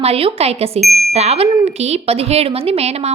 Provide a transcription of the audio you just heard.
మరియు కైకసి. రావణునికి 17 మంది మేనమామ.